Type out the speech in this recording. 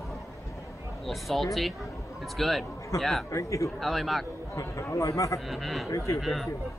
A little salty. It's good. Yeah. Thank you. อร่อยมาก อร่อยมาก Thank you, thank you.